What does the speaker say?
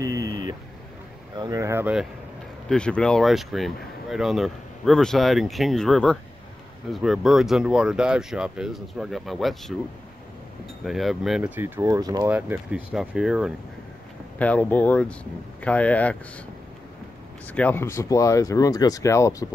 I'm gonna have a dish of vanilla ice cream right on the riverside in Kings River. This is where Bird's Underwater Dive Shop is. That's where I got my wetsuit. They have manatee tours and all that nifty stuff here, and paddle boards and kayaks, scallop supplies. Everyone's got scallop supplies.